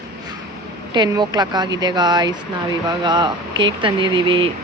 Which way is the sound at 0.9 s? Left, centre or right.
Centre.